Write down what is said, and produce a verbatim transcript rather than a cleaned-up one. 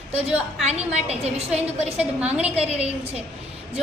તો જો આની માટે જે વિશ્વ હિન્દુ પરિષદ માંગણી કરી રહ્યું છે. જો.